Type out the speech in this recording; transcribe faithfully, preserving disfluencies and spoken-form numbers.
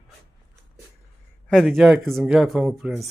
Hadi gel kızım, gel Pamuk Prenses.